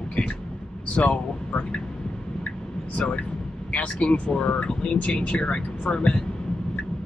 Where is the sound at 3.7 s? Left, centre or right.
Left.